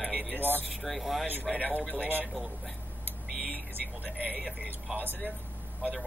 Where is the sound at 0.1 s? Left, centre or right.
Right.